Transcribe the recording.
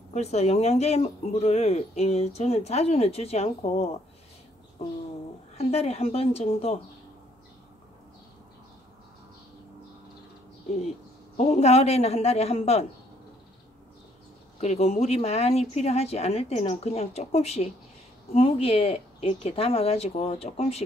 그래서 영양제 물을 저는 자주는 주지 않고 한 달에 한 번 정도, 봄 가을에는 한 달에 한 번, 그리고 물이 많이 필요하지 않을 때는 그냥 조금씩 분무기에 이렇게 담아 가지고 조금씩.